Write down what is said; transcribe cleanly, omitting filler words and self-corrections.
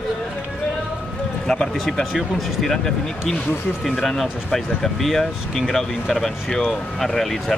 La participació consistirà en definir quins usos tindran els espais de Can Vies, quin grau d'intervenció es realitzarà.